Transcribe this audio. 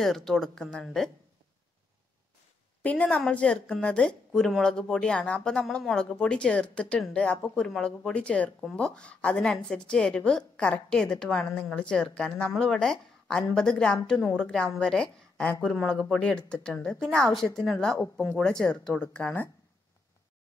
ചേർത്ത് കൊടുക്കുന്നുണ്ട്. പിന്നെ നമ്മൾ ചേർക്കുന്നത് കുരുമുളക് പൊടിയാണ്. അപ്പോൾ നമ്മൾ മുളക് പൊടി ചേർത്തിട്ടുണ്ട്. അപ്പോൾ കുരുമുളക് പൊടി ചേർക്കുമ്പോൾ അതിനനുസരിച്ച് എരിവ് കറക്റ്റ് ചെയ്തിട്ട് വേണം നിങ്ങൾ ചേർക്കാൻ. നമ്മളിവിടെ 50 gram to 100 gram വരെ കുരുമുളക് പൊടി എടുത്തിട്ടുണ്ട്. പിന്നെ ആവശ്യത്തിനുള്ള ഉപ്പും കൂടെ ചേർത്ത് കൊടുക്കുകയാണ്.